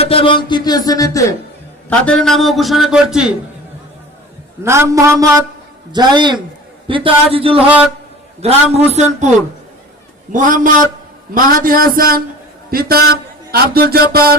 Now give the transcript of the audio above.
এবং তৃতীয় শ্রেণীতে তাদের নামও ঘোষণা করছি। নাম মোহাম্মদ জাইম, পিতা আজিজুল হক, গ্রাম হোসেনপুর। মোহাম্মদ মাহাদি হাসান, পিতা আব্দুল জব্বার।